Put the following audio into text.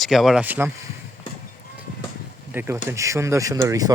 আজকে আবার আসলাম। দেখতে পাচ্ছেন সুন্দর সুন্দর রিসোর্ট।